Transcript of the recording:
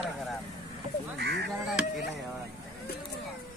நீ தானடா கீழே எவ்வளோ.